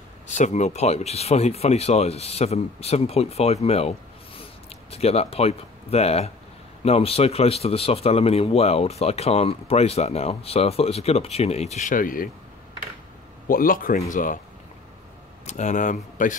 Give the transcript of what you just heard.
7mm pipe, which is funny size. It's 7.5 mil to get that pipe there. Now I'm so close to the soft aluminium weld that I can't braze that now. So I thought it was a good opportunity to show you what lock rings are. And basically